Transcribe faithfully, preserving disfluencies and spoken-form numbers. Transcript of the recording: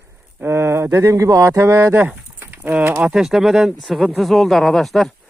Ee, dediğim gibi A T V'ye de e, ateşlemeden sıkıntısı oldu arkadaşlar.